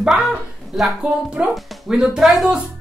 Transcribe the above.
Va, la compro. Bueno, trae dos.